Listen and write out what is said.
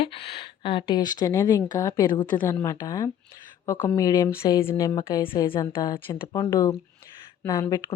ఆ టేస్ట్ అనేది ఇంకా పెరుగుతుంది అనమాట. ఒక మీడియం సైజు నిమ్మకాయ సైజ్ అంత చింతపండు నానబెట్టుకున్న.